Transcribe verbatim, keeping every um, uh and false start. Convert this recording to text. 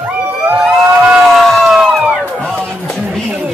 On to be.